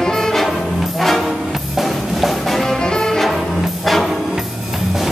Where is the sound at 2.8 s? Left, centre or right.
Centre.